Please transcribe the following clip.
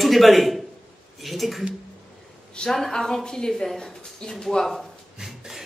Tout déballé. Et j'étais cuit. Jeanne a rempli les verres. Ils boivent.